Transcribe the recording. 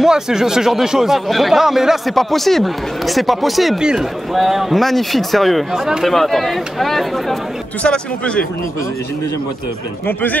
Moi, ce genre de choses. Non, mais là, c'est pas possible. C'est pas possible. Magnifique, sérieux. Attends. Tout ça, là, c'est non pesé. Full non pesé. Et j'ai une deuxième boîte pleine. Non pesé,